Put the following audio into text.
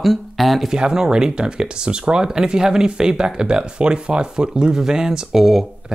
And if you haven't already, don't forget to subscribe. And if you have any feedback about the 45-foot Louver vans or about